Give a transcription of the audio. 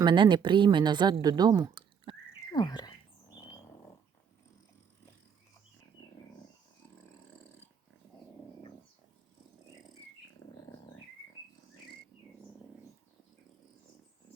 Мене не прийме назад додому. Ну, гра.